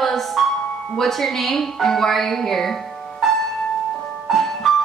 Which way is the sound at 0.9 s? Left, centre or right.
Centre.